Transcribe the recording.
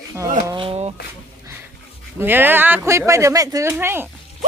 โอ้ เดี๋ยวคุยไปเดี๋ยวแม่ซื้อให้